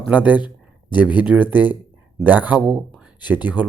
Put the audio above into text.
আপনাদের যে ভিডিওতে দেখাবো সেটি হলো।